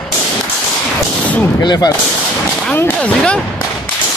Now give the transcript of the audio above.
¿Qué le falta? Bancas, mira.